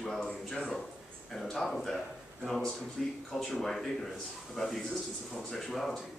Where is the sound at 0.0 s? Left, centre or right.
Centre.